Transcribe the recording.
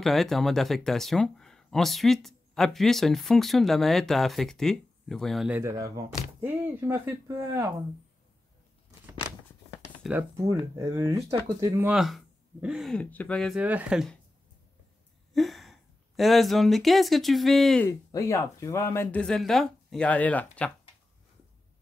La manette est en mode affectation. Ensuite, appuyez sur une fonction de la manette à affecter. Le voyant LED à l'avant. Eh, je m'as fait peur. C'est la poule, elle est juste à côté de moi. Je sais pas qu'est-ce qu'elle est. Elle se demande, mais qu'est-ce que tu fais? Regarde, tu vois la manette de Zelda? Regarde, elle est là, tiens.